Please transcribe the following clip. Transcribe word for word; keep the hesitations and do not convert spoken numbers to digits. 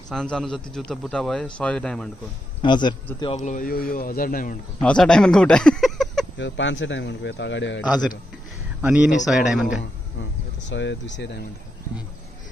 सानो सानो जति जुत्ता बुट्टा भए सय डायमन्डको। हजुर। जति अग्लो भयो यो यो हजार डायमन्डको। हजार डायमन्डको बुट्टा। यो पाँच सय डायमन्डको यता अगाडि अगाडि। हजुर। अनि यिनी सय डायमन्डका। अँ, यता सय दुई सय डायमन्डको।